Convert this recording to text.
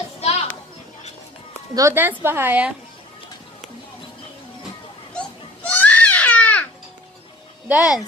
Stop. Go dance, Bahaya. Dance.